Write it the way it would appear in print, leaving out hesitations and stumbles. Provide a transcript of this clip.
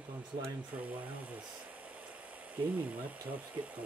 On flying for a while. This gaming laptop's getting a